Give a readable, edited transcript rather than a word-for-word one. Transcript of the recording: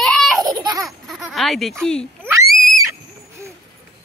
আয় দেখি।